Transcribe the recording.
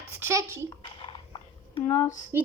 Trzeci. No.